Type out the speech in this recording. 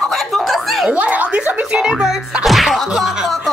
Ako advocacy. Wala, di sa Miss Universe. Ako.